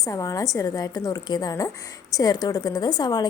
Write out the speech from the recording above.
സവാള ചെറുതായിട്ട് നുറുക്കിയതാണ് ചേർത്ത് കൊടുക്കുന്നത്. സവാള.